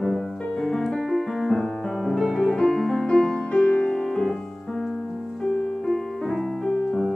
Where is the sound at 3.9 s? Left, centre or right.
Centre.